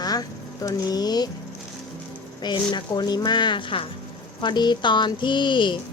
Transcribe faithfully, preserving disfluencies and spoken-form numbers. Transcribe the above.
ตัวนี้ เป็นอโกนิมาค่ะ พอดีตอนที่